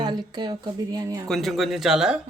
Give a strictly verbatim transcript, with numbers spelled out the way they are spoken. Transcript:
యాలక్కాయ, ఒక బిర్యానీ ఆకు. కొంచెం కొంచెం చాలా.